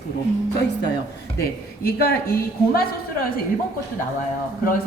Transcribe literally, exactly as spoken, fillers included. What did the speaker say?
써 있어요. 네, 이가 이 고마 소스라 해서 일본 것도 나와요. 그래서.